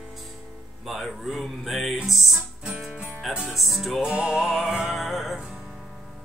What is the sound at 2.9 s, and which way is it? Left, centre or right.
Music, centre.